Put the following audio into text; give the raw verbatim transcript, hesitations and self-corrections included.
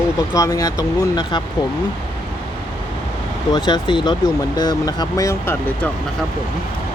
อุปกรณ์เป็นงานตรงรุ่นนะครับผม ตัวแชสซีรถอยู่เหมือนเดิมนะครับ ไม่ต้องตัดหรือเจาะนะครับผม